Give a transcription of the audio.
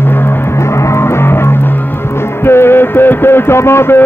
Quiere que